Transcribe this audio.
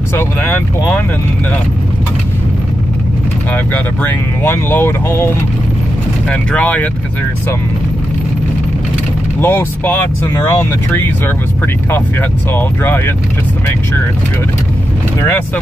Out with Antoine, and I've got to bring one load home and dry it because there's some low spots and around the trees where it was pretty tough yet, so I'll dry it just to make sure it's good. The rest of